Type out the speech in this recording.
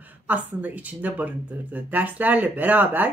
Aslında içinde barındırdığı derslerle beraber.